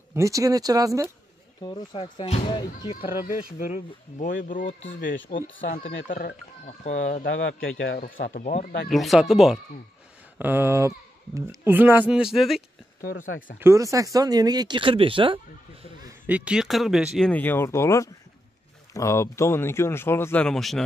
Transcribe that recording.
Nechaga necha razmer? 480 ga 245, biri bo'yi 1.35, 30 santimetr добавка ga ruxsati bor. Ruxsati bor. Uzunasini necha dedik? 480. 480, eniga 245, ha? 245 eniga, o'rtoqlar. Bu tomondan ko'rinish holatlari mashina.